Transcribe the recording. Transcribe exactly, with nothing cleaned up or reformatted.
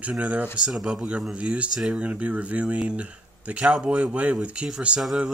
To another episode of Bubblegum Reviews. Today we're going to be reviewing The Cowboy Way with Kiefer Sutherland.